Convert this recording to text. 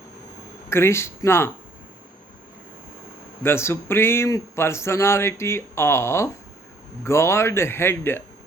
Krishna, the Supreme Personality of Godhead.